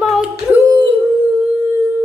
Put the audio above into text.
Madrid.